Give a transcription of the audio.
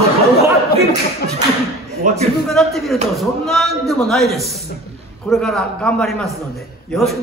終わってる。自分がなってみるとそんなんでもないです。これから頑張りますのでよろしく。